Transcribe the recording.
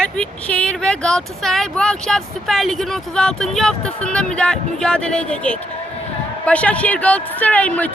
Başakşehir ve Galatasaray bu akşam Süper Lig'in 36. haftasında mücadele edecek. Başakşehir Galatasaray maçı.